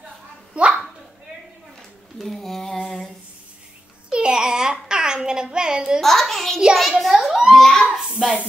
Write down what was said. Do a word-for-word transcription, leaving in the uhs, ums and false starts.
What? Yes. Yeah, I'm gonna win this. Okay. You're gonna The last but